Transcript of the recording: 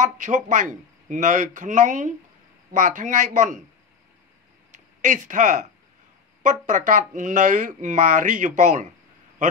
ត់ឈប់បាញ់នៅក្នុងបាទថ្ងៃបុណ្យ Easter ពិតប្រាកដនៅម៉ារីយូប៉ូល។